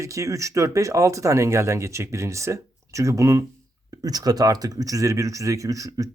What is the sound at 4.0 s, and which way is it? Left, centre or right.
Speech, right.